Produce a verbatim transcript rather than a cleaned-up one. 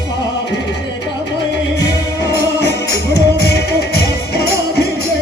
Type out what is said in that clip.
అభిషేకమయ్యా ఇప్పుడు నీకు. భస్మాభిషేకమయ్యా.